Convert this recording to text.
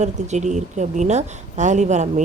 செடி இருக்குது அப்படின்னா ஆலிவேரா.